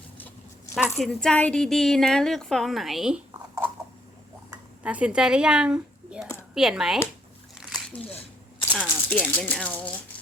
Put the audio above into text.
ตัดสินใจดีๆ นะ เลือกฟองไหน ตัดสินใจหรือยัง Yeah. เปลี่ยนไหม Yeah. เปลี่ยนเป็นเอา